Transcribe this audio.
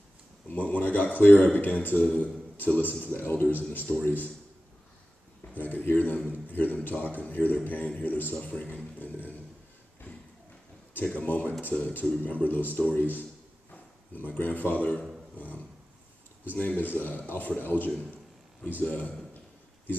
And when I got clear, I began to listen to the elders and the stories. And I could hear them talk and hear their pain, hear their suffering, and take a moment to remember those stories. And my grandfather, his name is Alfred Elgin. He's